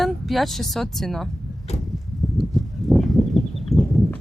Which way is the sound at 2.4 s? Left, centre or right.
Centre.